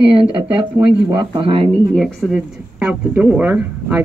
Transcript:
And at that point, he walked behind me. He exited out the door. I